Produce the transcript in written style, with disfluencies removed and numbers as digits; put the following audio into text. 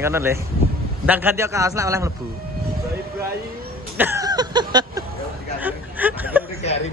Ngono le. Ndang ganti kaos lek oleh mlebu. Bayi-bayi.